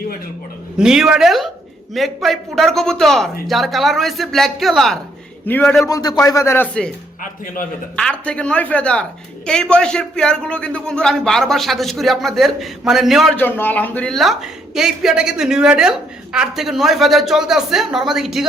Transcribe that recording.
New Adele মেকপাই পুটার কবুতর, যার colour রয়েছে black colour. New Adele বলতে কয় ফেদার আছে? 8 থেকে 9 ফেদার। 8 থেকে 9 ফেদার। এই বয়সের পেয়ারগুলো কিন্তু বন্ধুরা আমি বারবার সাজেস্ট করি আপনাদের মানে নেওয়ার জন্য। আলহামদুলিল্লাহ এই পেয়ারটা কিন্তু নিউ অ্যাডেল, 8 থেকে 9 ফেদার চলতে আছে। নর্মালি কি ঠিক?